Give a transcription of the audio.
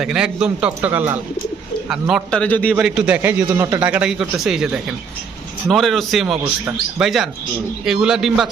দেখেন একদম টকটকা লাল। আর নটটারে যদি এবার একটু দেখাই, যেহেতু নটটা ডাকাডাকি করতেছে, এই যে দেখেন নরেরও সেম অবস্থা। ভাইজান, এগুলা ডিম বাচ্চা।